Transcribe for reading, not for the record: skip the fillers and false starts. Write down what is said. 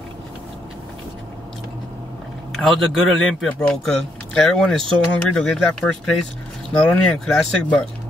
That was a good Olympia, bro, because everyone is so hungry to get that first place, not only in classic, but